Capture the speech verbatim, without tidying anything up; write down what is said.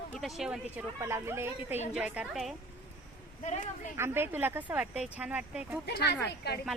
इथं शेवंतीचे रोपं लावलेले आहे, तिथं एन्जॉय करताय. आंबे, तुला कसं वाटतंय? छान वाटतंय का? खूप छान वाटतंय. मला.